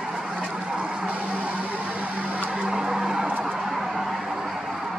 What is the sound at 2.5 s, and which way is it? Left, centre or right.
Vehicle, centre.